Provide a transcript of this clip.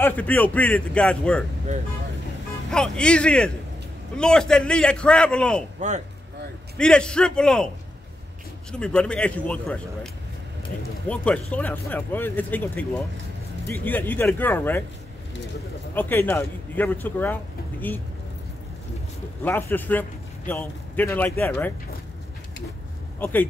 Us to be obedient to God's word. Right. How easy is it? The Lord said, leave that crab alone. Right. Leave that shrimp alone. Excuse me, brother. Let me ask you one question, right? One question. Slow down, slow down, bro. It ain't gonna take long. You got a girl, right? Yeah. Okay, now, you ever took her out to eat lobster, shrimp, you know, dinner like that, right? Yeah. Okay.